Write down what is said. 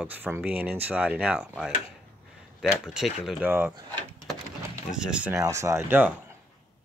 From being inside and out. Like that particular dog is just an outside dog.